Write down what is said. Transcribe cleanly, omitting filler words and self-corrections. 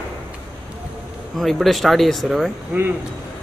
ఇప్పుడే స్టార్ట్ చేస్తారా?